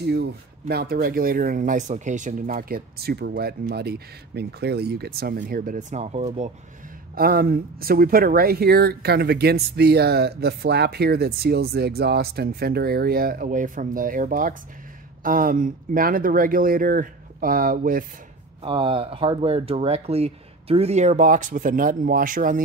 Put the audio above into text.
You mount the regulator in a nice location to not get super wet and muddy. I mean, clearly you get some in here, but it's not horrible. So we put it right here, kind of against the flap here that seals the exhaust and fender area away from the airbox. Mounted the regulator with hardware directly through the airbox with a nut and washer on the